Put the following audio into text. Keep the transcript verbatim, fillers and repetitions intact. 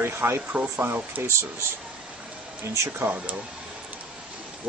High-profile cases in Chicago.